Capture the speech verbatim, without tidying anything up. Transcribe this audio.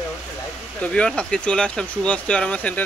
তো ভিউয়ার্স, আজকে চলে আসলাম সুবাস্তু আরমা সেন্টার।